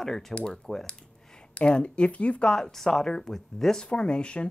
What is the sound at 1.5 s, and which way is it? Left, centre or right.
Speech, left.